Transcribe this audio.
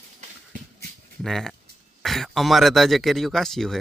ને અમારે તો આજે કેરીયું કાસ્યું છે.